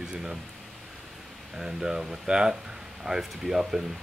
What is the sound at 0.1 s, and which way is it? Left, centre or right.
Speech, right.